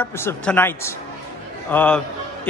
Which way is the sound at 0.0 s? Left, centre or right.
Centre.